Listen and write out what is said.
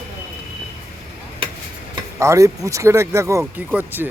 আর এই পুচকেটা দেখো কি করছে।